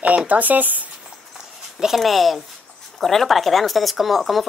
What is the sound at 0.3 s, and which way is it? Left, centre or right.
Speech, right.